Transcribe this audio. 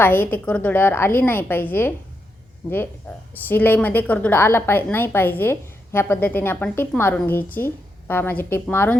आहे ते करदुड्यावर आली नाही पाहिजे, म्हणजे शिलाईमध्ये करदुडा आला नाही पाहिजे. ह्या पद्धतीने आपण टीप मारून घ्यायची. पहा, माझी टीप मारून.